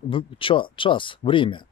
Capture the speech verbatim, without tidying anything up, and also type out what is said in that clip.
Час, время.